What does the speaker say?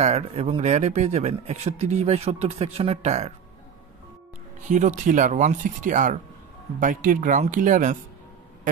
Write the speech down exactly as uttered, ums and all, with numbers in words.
Tyre এবং রেয়ারে পেয়ে যাবেন একশো তিরিশ বাই সত্তর সেকশনের tyre. Hero thriller one sixty R বাইকটির গ্রাউন্ড ক্লিয়ারেন্স।